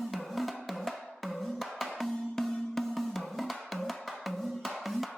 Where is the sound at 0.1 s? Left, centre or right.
Centre.